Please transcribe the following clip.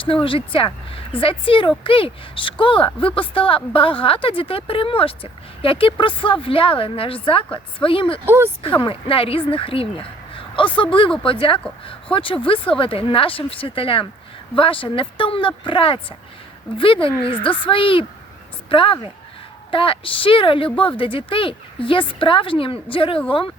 Життя. За ці роки школа випустила багато дітей-переможців, які прославляли наш заклад своїми успіхами на різних рівнях. Особливу подяку хочу висловити нашим вчителям. Ваша невтомна праця, відданість до своєї справи та щира любов до дітей є справжнім джерелом.